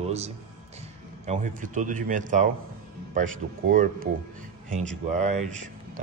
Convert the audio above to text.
12. É um rifle todo de metal, parte do corpo, handguard, tá?